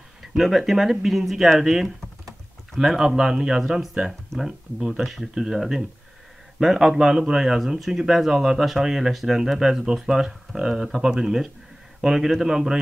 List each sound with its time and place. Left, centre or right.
0.2 s a man's voice: centre